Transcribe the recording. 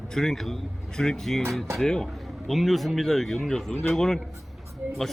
Drink인데요. 음료수입니다. 여기 음료수. 근데 이거는.